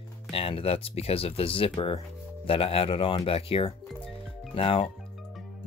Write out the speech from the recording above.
And that's because of the zipper that I added on back here. Now,